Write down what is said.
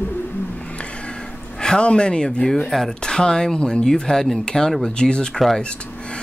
How many of you, at a time when you've had an encounter with Jesus Christ,